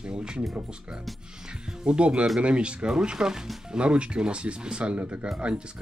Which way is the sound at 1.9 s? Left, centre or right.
Right.